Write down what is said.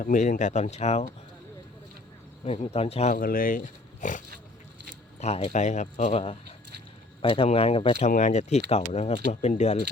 มีตั้งแต่ตอนเช้า ไม่มีตอนเช้ากันเลย ถ่ายไปครับ เพราะว่า ไปทำงานกันไปทำงานจากที่เก่านะครับเนาะเป็นเดือน